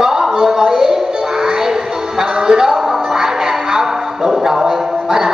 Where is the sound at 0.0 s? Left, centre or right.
Centre.